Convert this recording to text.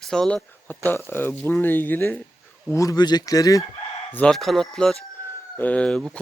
Sağlar. Hatta bununla ilgili uğur böcekleri, zarkanatlar bu.